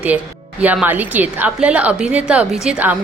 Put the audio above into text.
या मालिकेत आपल्याला अभिनेता अभिजित.